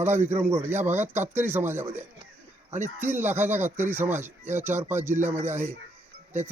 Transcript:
वाडा विक्रमगड या भागात कातकरी समाजामध्ये आहे आणि 3 लाखाचा कातकरी समाज या 4-5 जिल्ह्यामध्ये आहे. त्याचं.